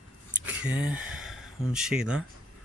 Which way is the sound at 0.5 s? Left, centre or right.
Centre.